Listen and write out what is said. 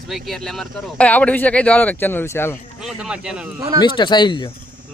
ભાઈ કે એટલે અમારે કરો. આપણે વિશે કહી દો, હાલો, કંઈક ચેનલ વિશે, હાલો. હું તમારી ચેનલ મિસ્ટર સાહિલ.